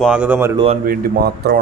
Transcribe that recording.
സ്വാഗതമരുളുവാൻ വേണ്ടി മാത്രമാണ്.